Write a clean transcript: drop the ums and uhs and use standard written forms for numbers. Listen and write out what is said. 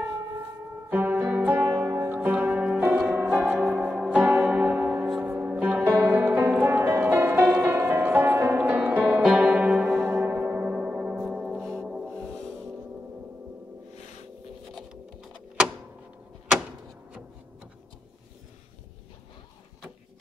(no speech)